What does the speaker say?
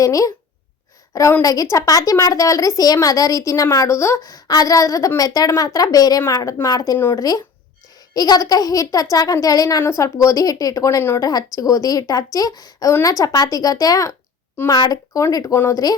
ರೌಂಡಾಗಿ chapati ಮಾಡ್ತೇವಲ್ರಿ, same ಅದೇ ರೀತಿನ ಮಾಡೋದು. ಆದ್ರೆ ಅದ್ರದ್ದು ಮೆಥಡ್ ಮಾತ್ರ ಬೇರೆ ಮಾಡ್ತೀನಿ ನೋಡ್ರಿ. ಈಗ ಅದಕ್ಕೆ ಹಿಟ್ಟು ಹಚ್ಚಾಕಂತೇಳಿ ನಾನು ಸ್ವಲ್ಪ ಗೋಧಿ ಹಿಟ್ಟು ಇಟ್ಕೊಂಡೇನಿ ನೋಡ್ರಿ. ಗೋಧಿ ಹಿಟ್ಟು ಹಚ್ಚಿ ಅವನ್ನ ಚಪಾತಿ ಗತೆ ಮಾಡ್ಕೊಂಡು ಇಟ್ಕೊಳೋದ್ರಿ.